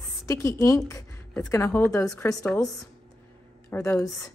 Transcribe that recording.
Sticky ink that's gonna hold those crystals or those